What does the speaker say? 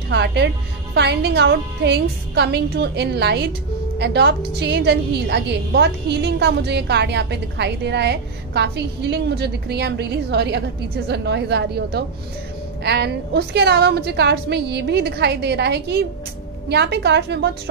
Hearted, finding out things, coming to in light, adopt change and heal. Again बहुत healing का मुझे ये card यहाँ पे दिखाई दे रहा है, काफ़ी हीलिंग मुझे दिख रही है। I am really sorry अगर पीछे से नॉइज आ रही हो तो। एंड उसके अलावा मुझे कार्ड्स में ये भी दिखाई दे रहा है कि यहाँ पे कार्ड्स में बहुत।